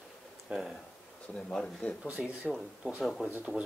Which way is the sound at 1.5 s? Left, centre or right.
Centre.